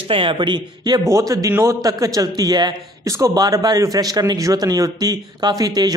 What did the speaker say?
है अपनी, ये बहुत दिनों तक चलती है, इसको बार बार रिफ्रेश करने की जरूरत नहीं होती, काफ़ी तेज।